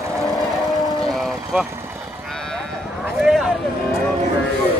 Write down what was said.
அப்பா.